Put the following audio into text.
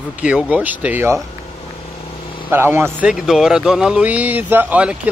Que eu gostei, ó. Para uma seguidora, Dona Luísa, olha que